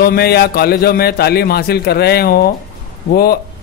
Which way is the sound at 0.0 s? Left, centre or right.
Left.